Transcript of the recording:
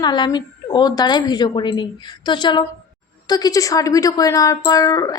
নাহলে আমি ওর দ্বারাই ভিডিও করে নিই। তো চলো, তো কিছু শর্ট ভিডিও করে নেওয়ার পর।